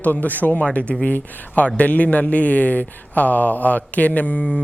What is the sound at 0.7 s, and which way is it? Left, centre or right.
A man's voice, left.